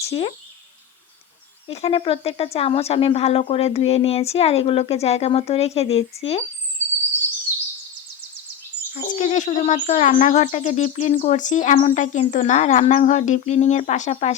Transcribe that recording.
এখানে প্রত্যেকটা চামচ আমি ভালো করে ধুয়ে নিয়েছি আর এগুলোকে জায়গা মতো রেখে দিচ্ছি। আজকে যে শুধুমাত্র রান্নাঘরটাকে ডিপ ক্লিন করছি এমনটা কিন্তু না, রান্নাঘর ডিপ ক্লিনিংয়ের পাশাপাশি।